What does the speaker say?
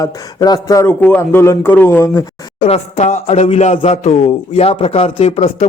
रास्ता रोको आंदोलन करून रस्ता अडविला जातो. या प्रकारचे प्रस्थ.